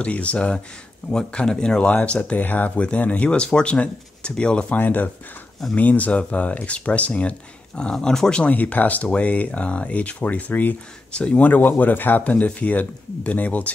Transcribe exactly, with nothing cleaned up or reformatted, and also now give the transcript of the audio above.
Uh, what kind of inner lives that they have within. And he was fortunate to be able to find a, a means of uh, expressing it. Um, unfortunately, he passed away uh, age forty-three. So you wonder what would have happened if he had been able to.